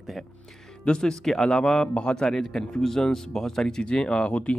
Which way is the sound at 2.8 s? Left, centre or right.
Centre.